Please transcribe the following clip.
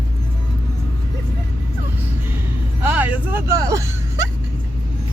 А, я згадала.